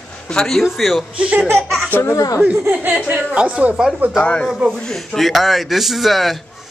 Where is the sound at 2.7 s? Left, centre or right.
Right.